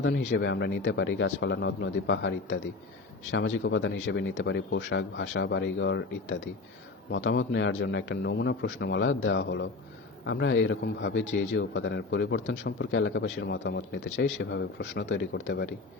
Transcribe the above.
উপাদান হিসেবে আমরা নিতে পারি গাছপালা, নদ নদী, পাহাড় ইত্যাদি। সামাজিক উপাদান হিসেবে নিতে পারি পোশাক, ভাষা, বাড়িঘর ইত্যাদি। মতামত নেওয়ার জন্য একটা নমুনা প্রশ্নমালা দেওয়া হলো। আমরা এরকমভাবে যে যে উপাদানের পরিবর্তন সম্পর্কে এলাকাবাসীর মতামত নিতে চাই সেভাবে প্রশ্ন তৈরি করতে পারি।